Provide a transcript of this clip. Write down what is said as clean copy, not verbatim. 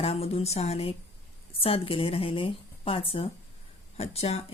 12मधून 6 ने 7 गेले, राहिले 5. हातच्या.